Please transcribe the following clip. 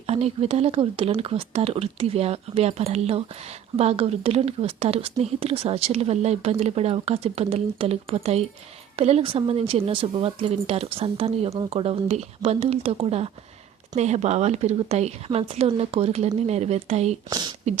అనేక విధాలుగా వృద్ధిలోనికి వస్తారు. వృత్తి వ్యాపారాల్లో బాగా వృద్ధిలోనికి వస్తారు. స్నేహితులు, సహచరుల వల్ల ఇబ్బందులు పడే అవకాశ ఇబ్బందులను తొలగిపోతాయి. పిల్లలకు సంబంధించి ఎన్నో శుభవార్తలు వింటారు. సంతాన యోగం కూడా ఉంది. బంధువులతో కూడా స్నేహ భావాలు పెరుగుతాయి. మనసులో ఉన్న కోరికలన్నీ నెరవేరుతాయి. విద్య.